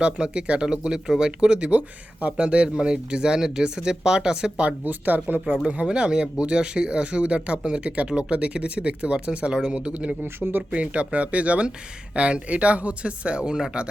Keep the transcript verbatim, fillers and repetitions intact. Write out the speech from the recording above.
আপনাকে ক্যাটালগুলি প্রোভাইড করে দিব। আপনাদের মানে ডিজাইনের ড্রেসের যে পার্ট আছে, পার্ট বুঝতে আর কোনো প্রবলেম হবে না। আমি বোঝার সুবিধার্থে আপনাদেরকে ক্যাটালগটা দেখিয়ে দিচ্ছি। দেখতে পাচ্ছেন সালোয়ারের মধ্যে কিন্তু এরকম সুন্দর প্রিন্ট আপনারা পেয়ে যাবেন। অ্যান্ড এটা হচ্ছে ওড়নাটা।